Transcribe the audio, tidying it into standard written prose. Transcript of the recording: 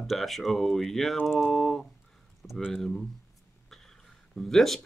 -o YAML vim. This